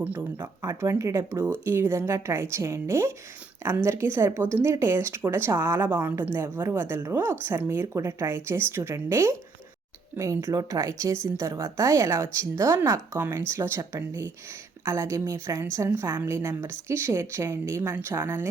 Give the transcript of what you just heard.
ఉంటాం. అటువంటిటప్పుడు ఈ విధంగా ట్రై చేయండి, అందరికీ సరిపోతుంది, టేస్ట్ కూడా చాలా బాగుంటుంది, ఎవ్వరు వదలరు. ఒకసారి మీరు కూడా ట్రై చేసి చూడండి. మీ ఇంట్లో ట్రై చేసిన తర్వాత ఎలా వచ్చిందో నాకు కామెంట్స్లో చెప్పండి. అలాగే మీ friends and family మెంబర్స్కి షేర్ చేయండి. మన ఛానల్ని.